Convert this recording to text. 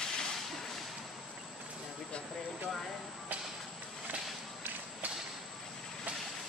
Nhà vịt là prê cho ai.